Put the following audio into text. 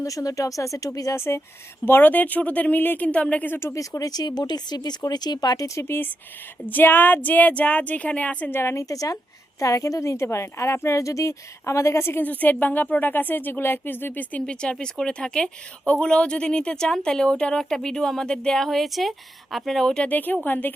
সুন্দর সুন্দর টপস আছে, টু পিস আছে, বড়দের ছোটদের মিলিয়ে কিন্তু আমরা কিছু টু পিস করেছি, boutique three piece করেছি, party three piece. যা যে যা যেখানে আছেন, যারা নিতে চান তারা কিন্তু নিতে পারেন। আর আপনারা যদি আমাদের কাছে কিন্তু সেট ভাঙ্গা প্রোডাক্ট আছে, যেগুলো 1 piece, 2 piece, 3 piece, 4 piece করে থাকে, ওগুলোও যদি নিতে চান তাহলে ওইটারও একটা ভিডিও আমাদের দেয়া হয়েছে, আপনারা ওইটা দেখে ওখান থেকে।